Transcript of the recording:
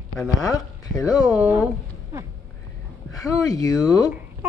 Anak, hello. How are you?